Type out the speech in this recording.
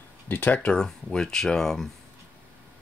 Detector, which